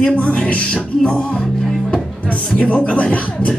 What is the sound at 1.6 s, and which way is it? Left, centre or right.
Speech, centre.